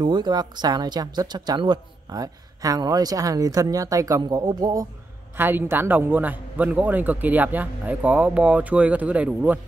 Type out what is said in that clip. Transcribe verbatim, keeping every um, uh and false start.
Núi các bác sàn này cho em rất chắc chắn luôn. Đấy, hàng của nó thì sẽ hàng liền thân nhá, tay cầm có ốp gỗ, hai đinh tán đồng luôn này, vân gỗ lên cực kỳ đẹp nhá. Đấy, có bo chuôi các thứ đầy đủ luôn.